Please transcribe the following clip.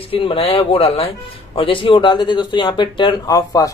Screen बनाया है वो डालना है। और जैसे ही वो डाल देते हैं दोस्तों, यहाँ पे turn off password.